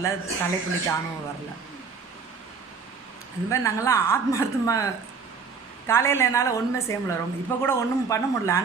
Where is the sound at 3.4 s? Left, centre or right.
Centre.